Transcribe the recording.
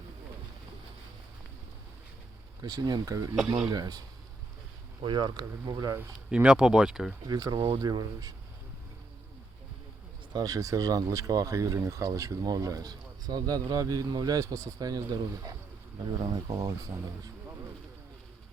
Касіненко, відмовляюсь. Боярка, відмовляюсь. Ім'я по батькові. Віктор Володимирович. Старший сержант Личковаха Юрій Михайлович, відмовляюсь. Солдат Врабі, відмовляюсь по состоянию здоров'я. Юра Микола Олександрович.